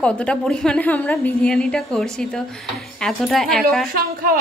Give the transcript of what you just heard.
কতটা পরিমাণে আমরা বিরিয়ানিটা করছি, তো এতটা একা সংখ্যা।